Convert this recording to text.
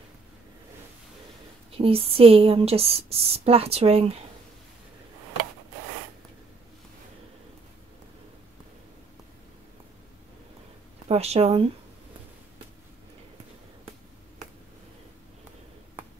Can you see I'm just splattering the brush on?